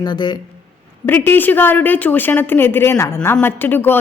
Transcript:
ബ്രിട്ടീഷുകാരുടെ ചൂഷണത്തിനെതിരെ നടന്ന മറ്റൊരു.